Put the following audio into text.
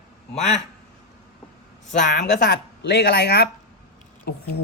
มา สามกษัตริย์เลขอะไรครับ โอ้โห